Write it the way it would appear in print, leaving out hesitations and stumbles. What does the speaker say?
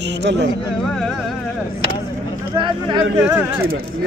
طلع 200 كيلو.